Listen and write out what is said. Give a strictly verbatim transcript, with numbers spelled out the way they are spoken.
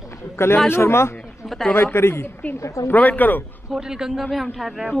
Kalyani Sharma provide करेगी, provide करो। Hotel Ganga में हम ठहर रहे हैं।